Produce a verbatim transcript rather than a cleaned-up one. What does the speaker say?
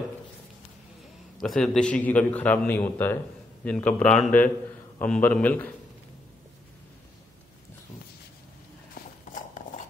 वैसे देशी घी कभी ख़राब नहीं होता है। जिनका ब्रांड है अंबर मिल्क।